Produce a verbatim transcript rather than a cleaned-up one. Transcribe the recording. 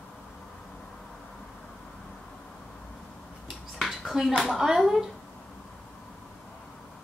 Just have to clean up my eyelid.